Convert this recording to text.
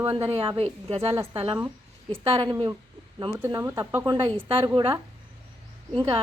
250 గజాల స్థలం ఇస్తారని మేము నమ్ముతున్నాము. తప్పకుండా ఇస్తారు కూడా. ఇంకా.